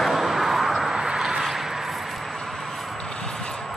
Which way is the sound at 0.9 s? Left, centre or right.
Centre.